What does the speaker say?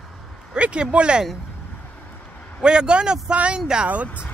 Ricky Bullen, where you're going to find out.